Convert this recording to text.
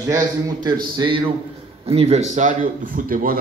43º aniversário do futebol.